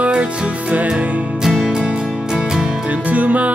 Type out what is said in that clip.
To fade into my.